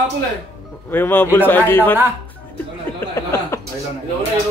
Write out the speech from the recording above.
May umabol sa agimat. Ilaw na. Ilaw na, ilaw na. Ilaw na.